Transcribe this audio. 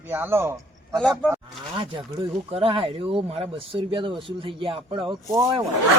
હાલો. અલા પણ આ ઝઘડો એવો કરે હાર્યો, મારા 200 રૂપિયા તો વસૂલ થઈ ગયા. આપણે હવે કોઈ વાંધો.